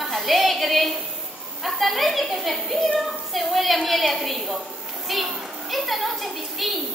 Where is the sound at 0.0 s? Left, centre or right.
Centre.